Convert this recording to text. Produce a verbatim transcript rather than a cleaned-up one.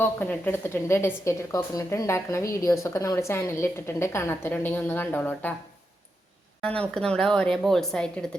Coconut എടുത്തിട്ടുണ്ട്. Desiccated coconut ഉണ്ടാക്കുന്ന വീഡിയോസൊക്കെ നമ്മുടെ ചാനലിൽ ഇട്ടിട്ടുണ്ട്. കാണാത്തവരുണ്ടെങ്കിൽ ഒന്ന് കണ്ടോളൂ കേട്ടോ. നമുക്ക് നമ്മുടെ ഓരോ ബോൾസായിട്ട് എടുത്തിട്ട്.